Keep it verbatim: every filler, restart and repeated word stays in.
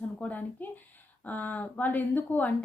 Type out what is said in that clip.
అనుకోవడానికి వాళ్ళు ఎందుకు అంటే.